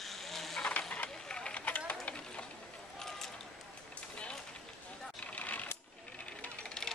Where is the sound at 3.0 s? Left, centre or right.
Centre.